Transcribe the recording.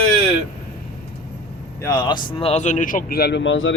Ya aslında az önce çok güzel bir manzara.